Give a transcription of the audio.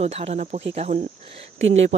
धारणा पोखेका हुन्। तिनले।